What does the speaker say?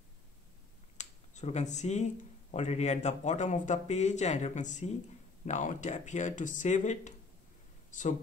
So you can see already at the bottom of the page, and you can see now tap here to save it. So